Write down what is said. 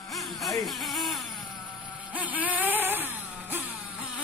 Ahí.